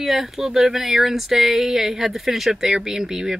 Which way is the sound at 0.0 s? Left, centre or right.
Centre.